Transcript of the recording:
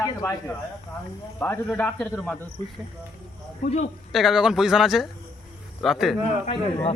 বাড়িতে তো ডাক্তার তোর মা তো খুঁজছে, খুঁজুক। এ কালকে এখন পজিশন আছে রাতে।